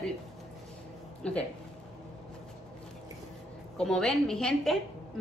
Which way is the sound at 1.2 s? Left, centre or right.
Centre.